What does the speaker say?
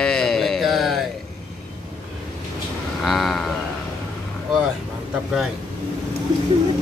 Kai. Wah, mantap, Kai.